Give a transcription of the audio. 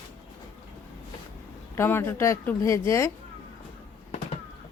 টমেটোটা একটু ভেজে।